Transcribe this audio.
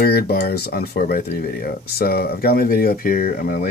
Blurred bars on 4x3 video. So I've got my video up here. I'm going to lay